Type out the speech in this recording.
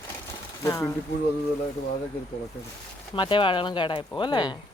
പിണ്ടിപ്പുഴു അതുപോലായിട്ട് വാഴ കയറി തുളയ്ക്കണം. മറ്റേ വാഴകളും കേടായി പോകും അല്ലേ?